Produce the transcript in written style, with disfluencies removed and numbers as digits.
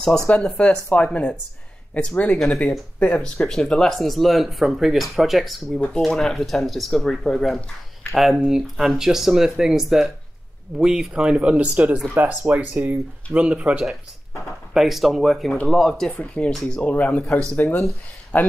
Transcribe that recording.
So I'll spend the first 5 minutes. It's really going to be a bit of a description of the lessons learned from previous projects. We were born out of the Thames Discovery Programme, and just some of the things that we've kind of understood as the best way to run the project based on working with a lot of different communities all around the coast of England.